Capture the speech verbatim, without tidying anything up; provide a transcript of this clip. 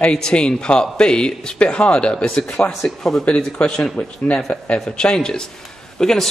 eighteen part B, it's a bit harder, but it's a classic probability question which never ever changes. We're going to